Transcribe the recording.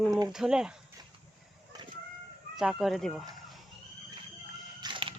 মুখ ধুলে চা করে দিব।